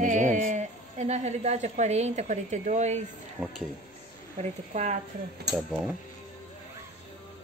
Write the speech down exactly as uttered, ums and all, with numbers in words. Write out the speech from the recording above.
Mais ou menos? É, é, na realidade é quarenta, quarenta e dois. Ok. quarenta e quatro. Tá bom.